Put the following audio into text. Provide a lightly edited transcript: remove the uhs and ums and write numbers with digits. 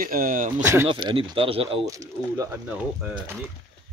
مصنف يعني بالدرجة الأولى انه يعني.